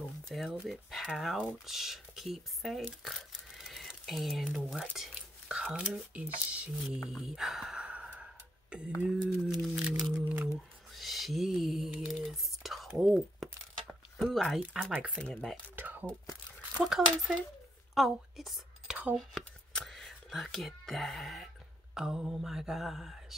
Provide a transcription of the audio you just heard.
Velvet pouch, keepsake. And what color is she? Ooh, she is taupe. Ooh, I like saying that, taupe. What color is it? Oh, it's taupe. Look at that. Oh my gosh.